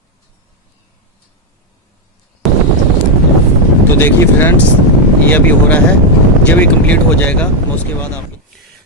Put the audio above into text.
तो देखिए फ्रेंड्स, ये अभी हो रहा है, जब ये कंप्लीट हो जाएगा मैं उसके बाद आपको।